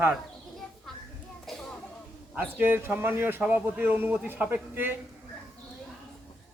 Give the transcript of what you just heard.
আজকের সম্মানীয় সভাপতির অনুমতি সাপেক্ষে।